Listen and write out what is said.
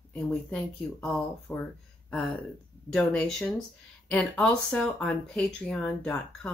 And we thank you all for donations. And also on patreon.com.